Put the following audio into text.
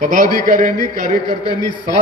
पदाधिकाऱ्यांनी, कार्यकर्त्यांनी साथ.